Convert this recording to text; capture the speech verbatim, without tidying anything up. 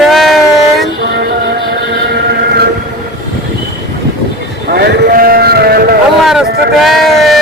আল্লাহর রাস্তে।